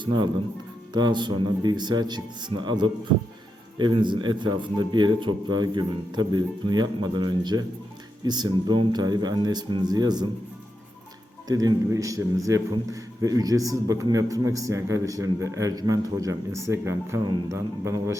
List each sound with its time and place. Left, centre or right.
0.0 s a man's voice: centre
11.4 s a man's voice: centre